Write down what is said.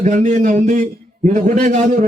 గణనీయంగా ఉంది. ఇది ఒకటే కాదు.